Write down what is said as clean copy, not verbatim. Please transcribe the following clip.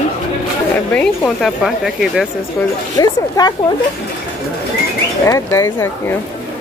É bem em conta a parte aqui dessas coisas. Isso, tá quanto? É 10 aqui, ó.